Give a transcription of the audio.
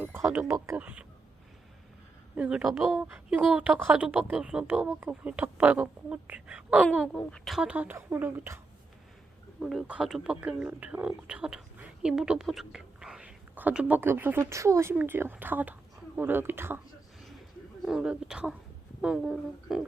가죽밖에 없어. 이거 다 뼈, 이거 다 가죽밖에 없어. 뼈밖에 없어. 닭발 같고, 그치? 아이고, 아이고, 자, 자, 자. 우리 애기 자. 우리 가죽밖에 없는데. 아이고, 자, 자. 이불 덮어줄게. 가죽밖에 없어서 추워, 심지어. 자, 자. 우리 애기 자. 우리 애기 자. 아이고, 아이고.